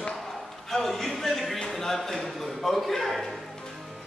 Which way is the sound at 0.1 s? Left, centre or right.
Centre.